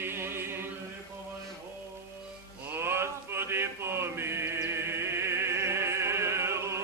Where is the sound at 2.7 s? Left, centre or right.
Right.